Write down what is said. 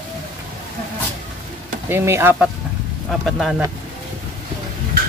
Ito yung may apat na anak.